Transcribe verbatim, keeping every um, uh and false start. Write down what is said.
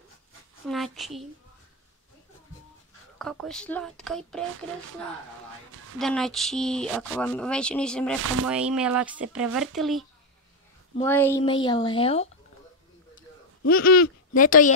Znači, kako je slatka i prekrasna. Da, znači, ako vam već nisam rekao moje ime, ako ste prevrtili, moje ime je Leo. Mm-mm, ne, to je.